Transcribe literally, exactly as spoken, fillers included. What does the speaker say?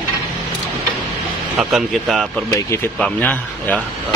Akan kita perbaiki feed pumpnya ya.